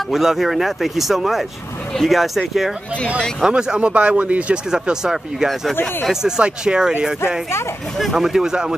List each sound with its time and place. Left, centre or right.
0.1 s speech: centre
3.4 s speech: centre
4.6 s speech: centre
8.0 s speech: centre